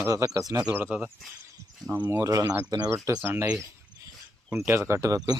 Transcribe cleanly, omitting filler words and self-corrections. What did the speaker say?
ಅದ ಕಸನೆ ದೊಡ್ಡದದ. ನಾವು 3 ಇಲ್ಲ 4 ದಿನ ಬಿಟ್ಟು ಸಣ್ಣಾಗಿ ಕುಂಟೆ ಅದು ಕಟ್ಟಬೇಕು.